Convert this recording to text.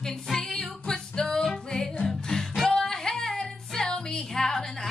can see you crystal clear. Go ahead and tell me how, and